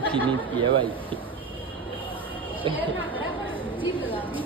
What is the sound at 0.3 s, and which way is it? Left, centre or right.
Speech, centre.